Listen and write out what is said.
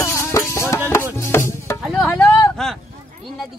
बोल जल्दी बोल। Hello hello. हाँ। ई नदी।